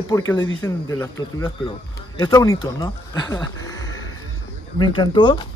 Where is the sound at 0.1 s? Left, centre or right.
Centre.